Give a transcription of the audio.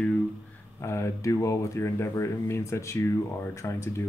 Do well with your endeavor. It means that you are trying to do